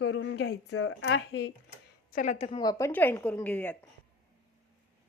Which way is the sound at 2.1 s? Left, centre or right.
Left.